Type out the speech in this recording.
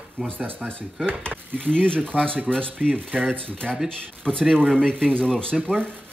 Once that's nice and cooked, you can use your classic recipe of carrots and cabbage, but today we're gonna make things a little simpler.